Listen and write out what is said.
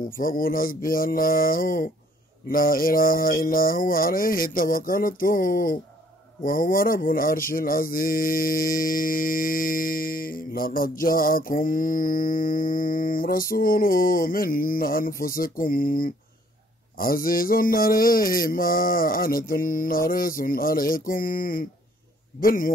فقل حسبي الله لا إله إلا هو عليه توكلت وهو رب العرش العظيم. لقد جاءكم رسول من أنفسكم عزيز عليه ما عنتم حريص عليكم.